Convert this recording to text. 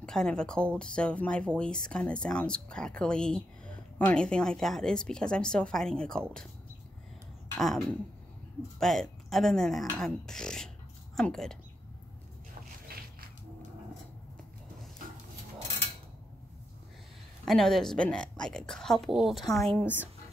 Kind of a cold, so if my voice kind of sounds crackly or anything like that, it's because I'm still fighting a cold. But other than that, I'm good. I know there's been like a couple times.